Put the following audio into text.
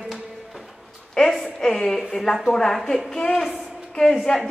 Es la Torah, ¿qué es? ¿Qué es? Ya.